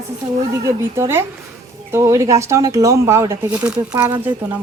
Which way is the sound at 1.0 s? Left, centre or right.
Centre.